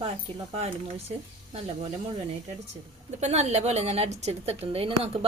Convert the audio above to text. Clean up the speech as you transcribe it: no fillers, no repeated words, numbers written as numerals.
ബാക്കിയുള്ള പാലും ഒഴിച്ച് നല്ലപോലെ മുഴുവനായിട്ട് അടിച്ചെടുക്കാം. ഇതിപ്പോൾ നല്ലപോലെ ഞാൻ അടിച്ചെടുത്തിട്ടുണ്ട്. ഇനി നമുക്ക്